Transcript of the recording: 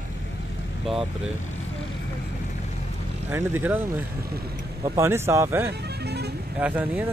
बाप रे, एंड दिख रहा तुम्हें? और पानी साफ है, ऐसा नहीं है।